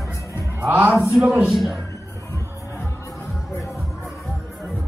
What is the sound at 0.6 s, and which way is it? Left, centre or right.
Speech, right.